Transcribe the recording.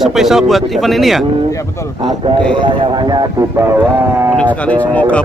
Spesial buat event ini ya? Iya betul. Oke. Unik sekali, semoga.